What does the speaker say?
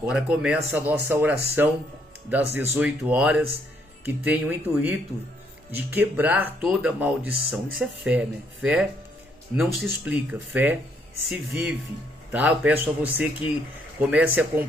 Agora começa a nossa oração das 18 horas, que tem o intuito de quebrar toda maldição. Isso é fé, né? Fé não se explica, fé se vive, tá? Eu peço a você que comece a